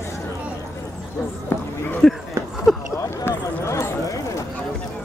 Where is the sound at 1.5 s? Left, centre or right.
Left.